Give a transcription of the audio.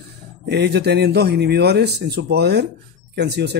Ellos tenían dos inhibidores en su poder que han sido